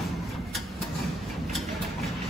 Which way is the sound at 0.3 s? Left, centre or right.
Centre.